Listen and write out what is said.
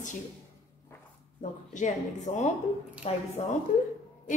Stylo. Donc j'ai un exemple, par exemple.